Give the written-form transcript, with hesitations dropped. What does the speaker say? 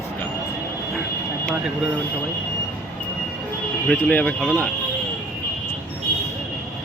একবার এসে ঘুরে যাবেন সবাই। ঘুরে চলে যাবে, খাবে না।